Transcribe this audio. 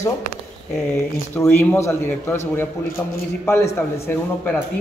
Instruimos al director de Seguridad Pública Municipal a establecer un operativo.